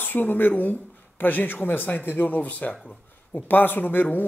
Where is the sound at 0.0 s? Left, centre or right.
Left.